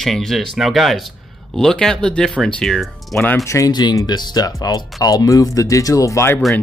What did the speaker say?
Change this. Now guys, look at the difference here when I'm changing this stuff. I'll move the digital vibrance.